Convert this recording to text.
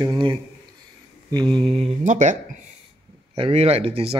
Unit. Not bad. I really like the design.